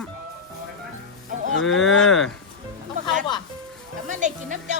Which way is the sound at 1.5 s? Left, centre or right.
Left.